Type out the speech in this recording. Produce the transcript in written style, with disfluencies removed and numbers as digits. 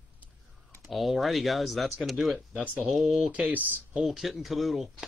Alrighty, guys, that's going to do it. That's the whole case, whole kit and caboodle.